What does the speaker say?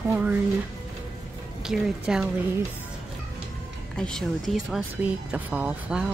Corn Ghirardellis. I showed these last week, the fall flower.